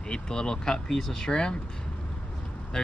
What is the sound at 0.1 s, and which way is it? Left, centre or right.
Speech, centre.